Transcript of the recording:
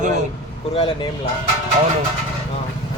కూరగాయల నేమ్లా? అవును.